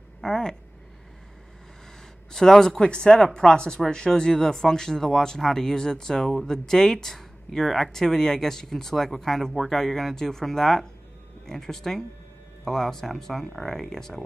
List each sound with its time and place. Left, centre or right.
0.2 s speech: centre
2.3 s speech: centre